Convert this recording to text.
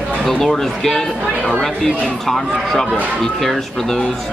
The Lord is good, a refuge in times of trouble. He cares for those